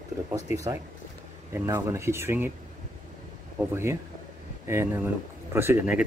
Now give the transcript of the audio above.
to the positive side, and now I'm going to heat shrink it over here, and I'm going to proceed the negative.